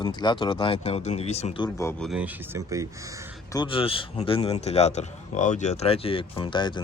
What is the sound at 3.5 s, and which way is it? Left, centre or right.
Speech, centre.